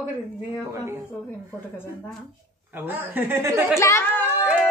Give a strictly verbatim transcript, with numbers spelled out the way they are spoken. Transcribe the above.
अब। Clap.